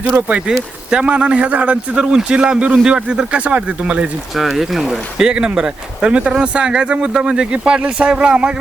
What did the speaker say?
जी रोप आहे ती त्या मानाने ह्या झाडांची जर उंची, लांबी, रुंदी वाटते तर कसं वाटते तुम्हाला ह्याची? एक नंबर आहे. एक नंबर आहे. तर मित्रांनो, सांगायचा मुद्दा म्हणजे की पाटील साहेब रामा.